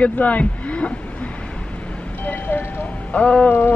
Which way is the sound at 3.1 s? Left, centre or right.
Left.